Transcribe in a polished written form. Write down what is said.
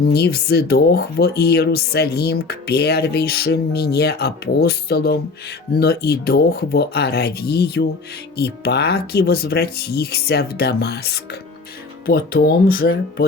Не взыдох во Иерусалим к первейшим мене апостолом, но идох во Аравию, и паки возвратихся в Дамаск. Потом же, по